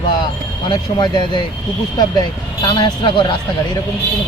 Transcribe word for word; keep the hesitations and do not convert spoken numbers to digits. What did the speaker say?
বা অনেক সময় দেয় যায় কুপ্রস্তাব দেয়, টানা হেঁচড়া করে রাস্তাঘাটে, এরকম কি কোনো?